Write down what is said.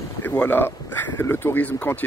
Et voilà, le tourisme continue.